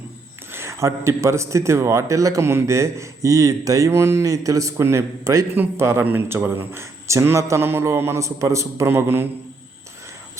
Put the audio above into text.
అట్టి పరిస్థితి వాటిల్లక ముందే ఈ దైవాన్ని తెలుసుకునే ప్రయత్నం ప్రారంభించవలెను. చిన్నతనములో మనసు పరిశుభ్రమగును.